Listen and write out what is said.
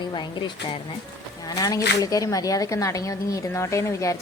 ഭയങ്കര ഇഷ്ടമായിരുന്നേ. ഞാനാണെങ്കിൽ പുള്ളിക്കാരി മര്യാദയ്ക്കൊന്ന് അടങ്ങി ഒതുങ്ങി ഇരുന്നോട്ടെ എന്ന് വിചാരിച്ചു.